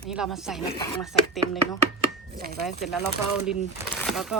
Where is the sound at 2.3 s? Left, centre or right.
Right.